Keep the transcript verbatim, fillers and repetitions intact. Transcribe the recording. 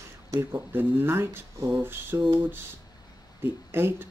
We've got the Knight of Swords, the Eight